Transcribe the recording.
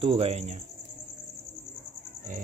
Kayaknya.